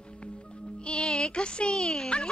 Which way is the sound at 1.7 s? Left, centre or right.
Left.